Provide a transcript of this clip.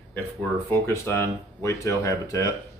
If we're focused on whitetail habitat,